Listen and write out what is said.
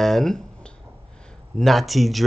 Natty.